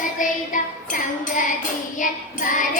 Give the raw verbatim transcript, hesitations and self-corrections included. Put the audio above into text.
ചെയ്ത സംഗതിയൻ.